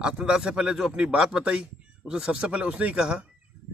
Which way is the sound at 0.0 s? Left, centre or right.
Centre.